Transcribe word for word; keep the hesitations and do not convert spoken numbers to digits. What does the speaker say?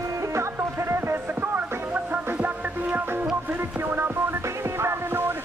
نی کاہتوں پھرے ویس گھولدی، پسند جٹ دیاں مونہوں فیر کیوں نہ بولدی نی؟ ویل نان۔